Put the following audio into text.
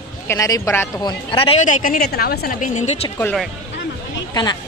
Kana day baratohon. Ara dayo day kani day tanawa sa nabi nindot check color. Kana.